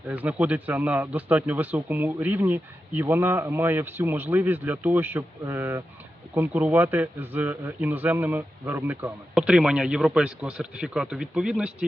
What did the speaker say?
Знаходиться на достатньо високому рівні, і вона має всю можливість для того, щоб конкурувати з іноземними виробниками. Отримання європейського сертифікату відповідності.